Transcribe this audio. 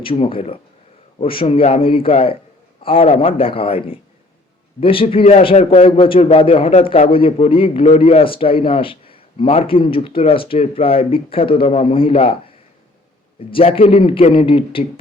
চুমো খেল। ওর সঙ্গে আমেরিকায় আর আমার দেখা হয়নি। দেশে ফিরে আসার কয়েক বছর বাদে হঠাৎ কাগজে পড়ি, গ্লোরিয়া স্টাইনাস মার্কিন যুক্তরাষ্ট্রের প্রায় বিখ্যাততমা মহিলা জ্যাকেলিন কেনেডির ঠিক